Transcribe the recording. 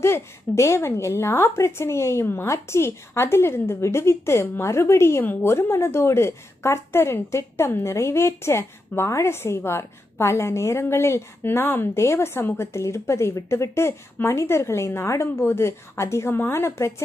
தேவன் எல்லா பிரச்சனையையும் மாற்றி அதிலிருந்து விடுவித்து மறுபடியும் ஒரு மனதோடு கர்த்தரின் திட்டம் நிறைவேற்ற வாழ செய்வார். பல நேரங்களில் நாம் தேவ சமூகத்தில் இருப்பதை விட்டுவிட்டு மனிதர்களை நாடும்போது அதிகமான பிரச்சனை.